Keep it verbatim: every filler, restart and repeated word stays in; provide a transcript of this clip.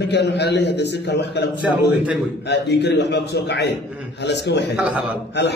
Ninkan waxaa leeyahay dee si kale wax kale kusoo Si aan u dhintay wey. Dhiigkari waxbaa kusoo kacay, hala iska waxay. Hala xabaalo. Hala.